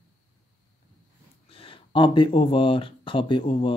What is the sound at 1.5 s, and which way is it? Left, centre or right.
Speech, centre.